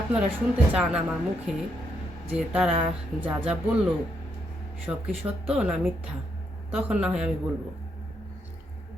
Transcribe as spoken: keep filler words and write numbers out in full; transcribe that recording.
আপনারা শুনতে চান আমার মুখে যে তারা যা যা বলল সব কি সত্য না মিথ্যা, তখন না হয় আমি বলবো।